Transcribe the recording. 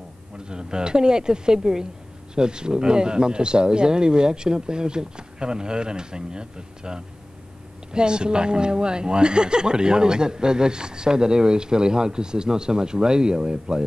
What is it about? 28th of February. So it's a month or so. Is there any reaction up there? Is it? Haven't heard anything yet, but Japan's a long way away. Wait, yeah, it's pretty early. What is that? They say that area is fairly hard because there's not so much radio airplay.